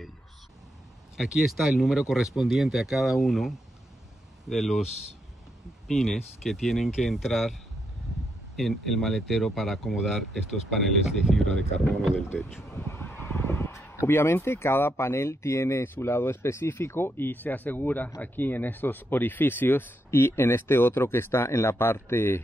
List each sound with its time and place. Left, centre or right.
1.1 s speech: centre
5.9 s speech: centre
8.5 s speech: centre
12.0 s speech: centre
12.7 s fowl: left
14.0 s speech: left